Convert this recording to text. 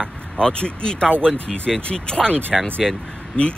哦，去遇到问题先，去撞墙先。你。